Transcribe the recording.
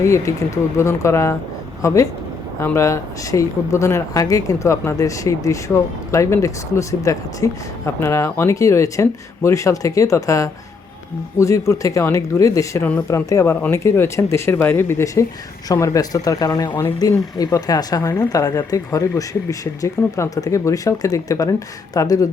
এটি কিন্তু উদ্বোধন করা হবে। আমরা সেই উদ্বোধনের আগে কিন্তু আপনাদের সেই দৃশ্য live and exclusive দেখাচ্ছি। আপনারা অনেকেই রয়েছেন বরিশাল থেকে তথা উজিরপুর থেকে অনেক দূরে, দেশের অন্য প্রান্তে, আবার অনেকেই রয়েছেন দেশের বাইরে বিদেশে। সময়ের ব্যস্ততার কারণে অনেক দিন এই পথে আসা হয় না। তারা যাতে ঘরে বসে বিশ্বের যে কোনো প্রান্ত থেকে বরিশালকে দেখতে পারেন তাদের।